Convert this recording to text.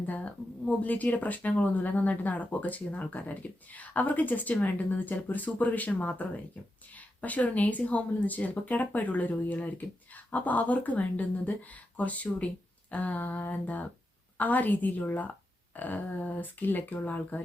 മൊബിലിറ്റിയുടെ പ്രശ്നങ്ങളൊന്നുമില്ല, നന്നായിട്ട് നടക്കുകയൊക്കെ ചെയ്യുന്ന ആൾക്കാരായിരിക്കും. അവർക്ക് ജസ്റ്റ് വേണ്ടുന്നത് ചിലപ്പോൾ ഒരു സൂപ്പർവിഷൻ മാത്രമായിരിക്കും. പക്ഷേ ഒരു നേഴ്സിംഗ് ഹോമിൽ എന്ന് വെച്ചാൽ ചിലപ്പോൾ കിടപ്പായിട്ടുള്ള രോഗികളായിരിക്കും. അപ്പോൾ അവർക്ക് വേണ്ടുന്നത് കുറച്ചുകൂടി ആ രീതിയിലുള്ള സ്കില്ലൊക്കെയുള്ള ആൾക്കാർ.